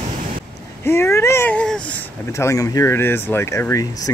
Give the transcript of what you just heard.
Here it is! I've been telling them here it is like every single